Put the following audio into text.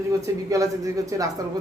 করছে, বিকেলা চেঁচাচেঁচি করছে, রাস্তার উপর।